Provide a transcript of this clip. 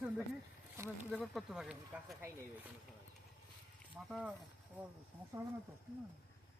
দেখি আপনি রেকর্ড করতে থাকেন। কাঁচা খাই নাই ভাই কোনো সময়। মাথা আবার সমস্যা হবে না তো?